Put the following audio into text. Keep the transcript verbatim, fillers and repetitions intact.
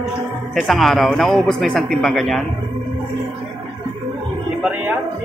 Sa isang araw, nauubos mo isang timbang ganyan? Di parehas.